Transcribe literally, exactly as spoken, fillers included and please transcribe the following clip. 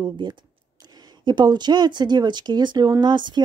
Любит. И получается, девочки, если у нас